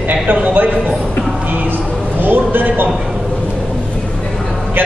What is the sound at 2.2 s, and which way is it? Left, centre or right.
Speech, right.